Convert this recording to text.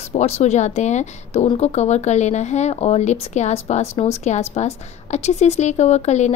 Spots हो जाते हैं, तो उनको कवर कर लेना है और लिप्स के आसपास, नोज़ के आसपास अच्छे से इसलिए कवर कर लेना।